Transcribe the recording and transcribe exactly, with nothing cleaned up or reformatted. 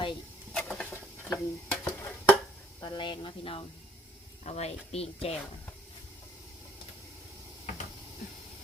กิน ตอนแรกเนาะพี่น้อง เอาไว้ปิ้งแจ่ว